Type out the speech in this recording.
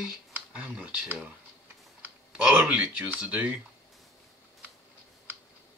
I'm not sure. Probably Tuesday.